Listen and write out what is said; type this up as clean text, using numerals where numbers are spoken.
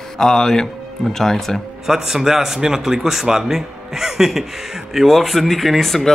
Ali, venčanica je. Shvatio sam da ja sam bio na toliko svadbi i uopšte nikad nisam gledao.